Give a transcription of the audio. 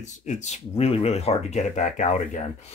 It's really, really hard to get it back out again.